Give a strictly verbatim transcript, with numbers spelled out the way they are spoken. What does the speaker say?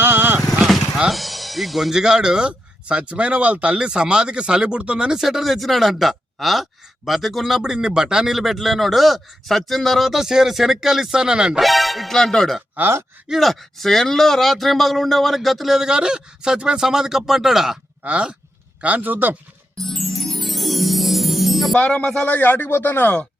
ఆ, ఆ, ఆ. ఈ గొంజిగాడు చచ్చిపోయిన వాళ్ళ తల్లి సమాధికి చలి పుడుతుందని సెటర్ తెచ్చినాడంట. ఆ బతికున్నప్పుడు ఇన్ని బఠానీలు పెట్టలేనోడు సచ్చిన తర్వాత సేరు శనక్కాయలు ఇస్తానంట. ఇట్లాంటోడు. ఆ ఈడ సేనులో రాత్రి మగలు ఉండేవానికి గతి లేదు కానీ చచ్చిపోయిన సమాధి కప్పంటాడా? ఆ కానీ చూద్దాం. బారా మసాలా యాటికి పోతాను.